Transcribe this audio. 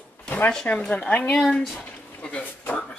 Mushrooms and onions. Okay.